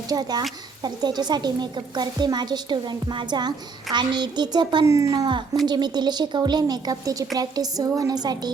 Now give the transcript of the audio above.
होत्या, तर त्याच्यासाठी मेकअप करते माझे स्टुडंट माझा. आणि तिचं पण म्हणजे मी तिला शिकवले मेकअप, तिची प्रॅक्टिस होण्यासाठी.